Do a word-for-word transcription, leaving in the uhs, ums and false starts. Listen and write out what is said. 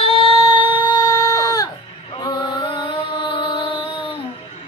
Oh.